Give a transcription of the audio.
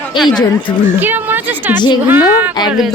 এই জন্তুগুলো, যেগুলো একদম।